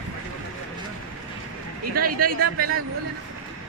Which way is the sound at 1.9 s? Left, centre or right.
Right.